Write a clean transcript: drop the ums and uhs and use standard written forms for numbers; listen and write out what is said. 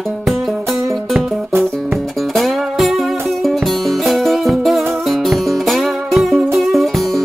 (no speech)